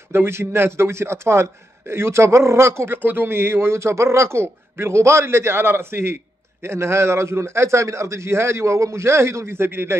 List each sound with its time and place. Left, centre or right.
0.1 s a man's voice: right